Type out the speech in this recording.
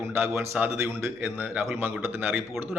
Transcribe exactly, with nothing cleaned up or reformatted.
ഉണ്ടാകുവാൻ സാധ്യതയുണ്ട് എന്ന് രാഹുൽ മാങ്കൂട്ടത്തിന് അറിയിപ്പ് കൊടുത്തു.